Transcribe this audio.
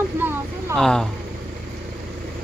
À.